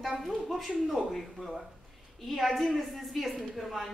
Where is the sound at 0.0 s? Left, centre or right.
Centre.